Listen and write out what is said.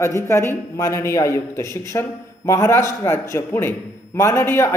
अधिकारी, माननीय आयुक्त शिक्षण, महाराष्ट्र राज्य, पुणे, माननीय.